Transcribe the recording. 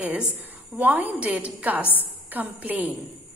Is, why did Gus complain?